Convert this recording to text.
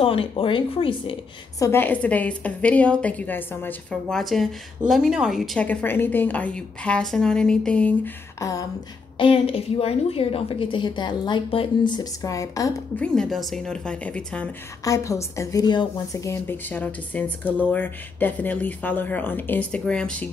On it or increase it. So that is today's video. Thank you guys so much for watching. Let me know, are you checking for anything? Are you passing on anything? And if you are new here, don't forget to hit that like button, subscribe up, ring that bell so you're notified every time I post a video. Once again, big shout out to Scents Galore. Definitely follow her on Instagram. She